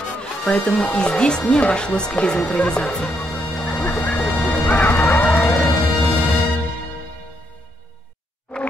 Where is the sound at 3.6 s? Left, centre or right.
Left.